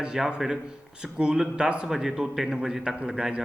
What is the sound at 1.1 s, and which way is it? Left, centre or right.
Speech, centre.